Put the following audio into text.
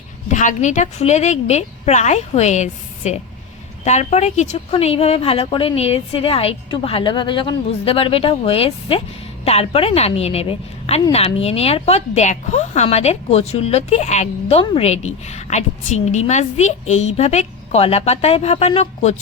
ঢাকনিটা খুলে দেখবে প্রায় হয়ে এসছে। তারপরে কিছুক্ষণ এইভাবে ভালো করে নেড়ে চেড়ে আর একটু ভালোভাবে যখন বুঝতে পারবে এটা হয়ে এসছে, তারপরে নামিয়ে নেবে। আর নামিয়ে নেওয়ার পর দেখো আমাদের কচুরলতি একদম রেডি। আর চিংড়ি মাছ দিয়ে এইভাবে কলা পাতায় ভাপানো।